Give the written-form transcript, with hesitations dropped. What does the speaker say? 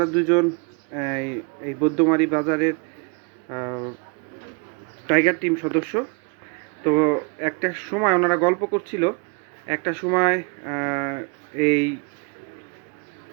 দুজন এই বৈদ্যমারী বাজারের টাইগার টিম সদস্য। তো একটা সময় ওনারা গল্প করছিল, একটা সময় এই।